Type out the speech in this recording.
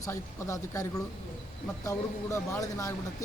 ಸಾಹಿತ್ಯ ಪದಾಧಿಕಾರಿಗಳು ಮತ್ತು ಅವ್ರಿಗೂ ಕೂಡ ಭಾಳ ದಿನ ಆಗ್ಬಿಟ್ಟತಿ.